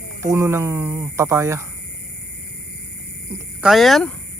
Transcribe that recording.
Puno ng papaya. Kaya yan?